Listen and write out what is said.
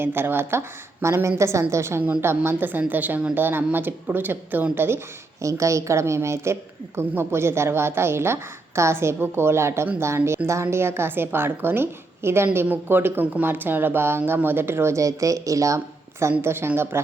తర్వాత మనం ఎంత సంతోషంగా ఉంటే అమ్మ అంత సంతోషంగా ఉంటుందని అమ్మ ఎప్పుడూ చెప్తూ ఉంటుంది. ఇంకా ఇక్కడ మేమైతే కుంకుమ పూజ తర్వాత ఇలా కాసేపు కోలాటం, దాండియా కాసేపు ఆడుకొని, ఇదండి ముక్కోటి కుంకుమార్చనలో భాగంగా మొదటి రోజైతే ఇలా సంతోషంగా.